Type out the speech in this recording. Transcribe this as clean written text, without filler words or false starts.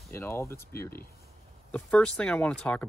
In all of its beauty. The first thing I want to talk